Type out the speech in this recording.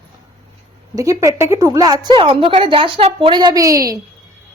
দেখি পেটটা কি টুবলা আছে? অন্ধকারে যাস না, পড়ে যাবি।